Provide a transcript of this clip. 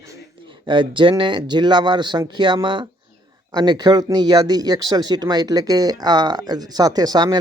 જેને જિલ્લાવાર સંખ્યામાં અને ખેડૂતની યાદી એક્સેલ શીટમાં, એટલે કે આ સાથે સામેલ.